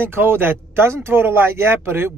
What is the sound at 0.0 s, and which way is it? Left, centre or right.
Speech, right.